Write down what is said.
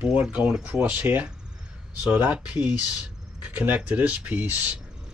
Board going across here. So that piece could connect to this piece.